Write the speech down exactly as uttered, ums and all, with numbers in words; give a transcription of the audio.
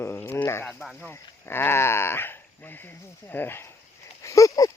มน่ะ อากาศบ้านเฮา อ่า บนชื่นที่เสีย เออ